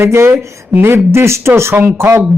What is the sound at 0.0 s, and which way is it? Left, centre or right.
Speech, right.